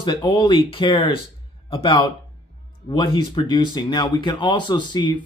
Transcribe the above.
That Ole cares about what he's producing. Now, we can also see